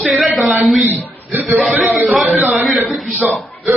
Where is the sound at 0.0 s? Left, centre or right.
Centre.